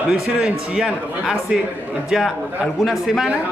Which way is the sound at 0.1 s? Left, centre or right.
Centre.